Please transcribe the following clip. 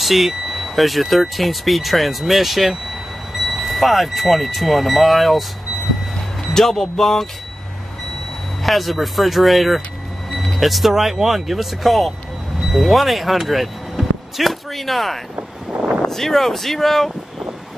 Seat. There's your 13-speed transmission. 522 on the miles. Double bunk. Has a refrigerator. It's the right one. Give us a call. 1-800-239-00.